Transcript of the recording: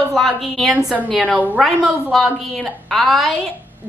Vlogging and some NaNoWriMo vlogging. I